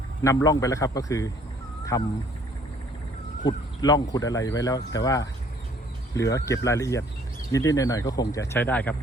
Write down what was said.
นำร่องไปแล้วครับก็คือ ทำ ขุดร่องขุดอะไรไว้แล้ว แต่ว่า เหลือเก็บรายละเอียดนิดๆหน่อยๆก็คงจะใช้ได้ครับ